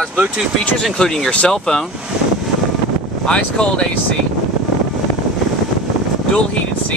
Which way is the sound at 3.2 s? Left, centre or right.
Centre.